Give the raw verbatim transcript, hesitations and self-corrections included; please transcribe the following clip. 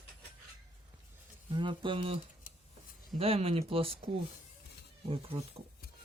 Напевно, дай мені пласку викрутку.